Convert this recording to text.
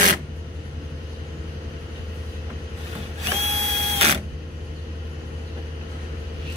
(no speech)